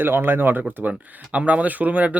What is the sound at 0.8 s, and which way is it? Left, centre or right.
Speech, right.